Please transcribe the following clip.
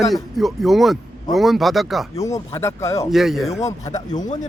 아니, 용원 바닷가. 용원 바닷가요. 예. 용원 바다, 용원이.